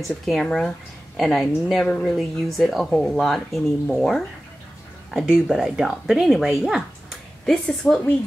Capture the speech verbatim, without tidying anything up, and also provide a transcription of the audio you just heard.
Camera, and I never really use it a whole lot anymore. I do, but I don't. But anyway, yeah, this is what we